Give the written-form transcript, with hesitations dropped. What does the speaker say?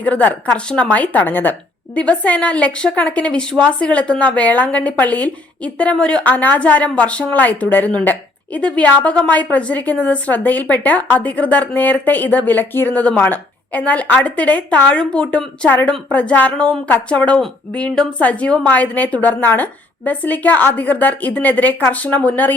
അധികൃതർ കർശനമായി തടഞ്ഞത്. ദിവസേന ലക്ഷക്കണക്കിന് വിശ്വാസികളെത്തുന്ന വേളാങ്കണ്ണി പള്ളിയിൽ ഇത്തരമൊരു അനാചാരം വർഷങ്ങളായി തുടരുന്നുണ്ട്. ഇത് വ്യാപകമായി പ്രചരിക്കുന്നത് ശ്രദ്ധയിൽപ്പെട്ട് അധികൃതർ നേരത്തെ ഇത് വിലക്കിയിരുന്നതുമാണ്. എന്നാൽ അടുത്തിടെ താഴും പൂട്ടും ചരടും പ്രചാരണവും കച്ചവടവും വീണ്ടും സജീവമായതിനെ തുടർന്നാണ് ബസിലിക്ക അധികൃതർ ഇതിനെതിരെ കർശന മുന്നറിയിപ്പ്.